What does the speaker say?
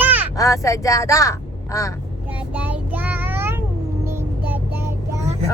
ആ സജാദ. ആ.